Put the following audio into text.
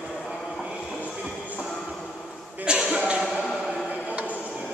Padre, Hijo y Espíritu Santo, bendiga abundantemente a todos ustedes.